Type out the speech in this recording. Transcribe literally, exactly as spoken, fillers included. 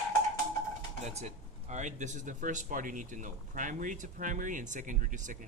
That's it. All right, this is the first part you need to know. Primary to primary and secondary to secondary.